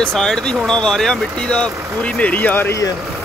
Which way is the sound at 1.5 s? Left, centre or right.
Left.